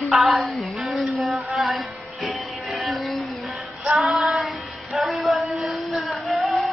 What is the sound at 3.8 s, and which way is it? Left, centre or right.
Female singing, centre.